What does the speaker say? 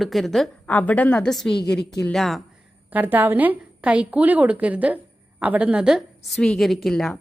കൊടുക്കരുത്, അവിടെ നിന്ന് അത് സ്വീകരിക്കില്ല. കർത്താവിന് കൈക്കൂലി കൊടുക്കരുത്, അവിടെ നിന്നത് സ്വീകരിക്കില്ല.